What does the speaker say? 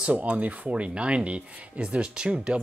So on the 4090 is there's two